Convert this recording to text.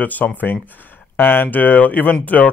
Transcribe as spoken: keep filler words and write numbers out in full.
Something, and uh, even there are.